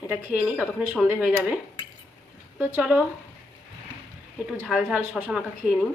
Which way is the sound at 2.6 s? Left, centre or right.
Centre.